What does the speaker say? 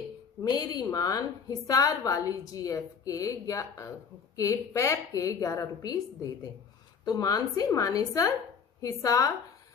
मेरी मान हिसार वाली जीएफ के पैप के 11 रुपीस दे दें। तो मान से मानेसर, हिसार।